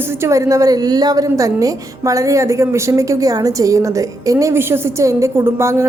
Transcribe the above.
വിശ്വസിച്ച് വരുന്നവരെല്ലാവരും തന്നെ വളരെയധികം വിഷമിക്കുകയാണ് ചെയ്യുന്നത്. എന്നെ വിശ്വസിച്ച എന്റെ കുടുംബാംഗങ്ങൾ.